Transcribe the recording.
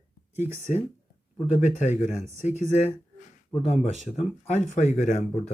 X'in burada beta'yı gören 8'e, buradan başladım. Alfayı gören burada.